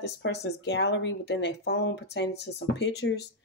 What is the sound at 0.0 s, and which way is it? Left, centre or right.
Speech, left.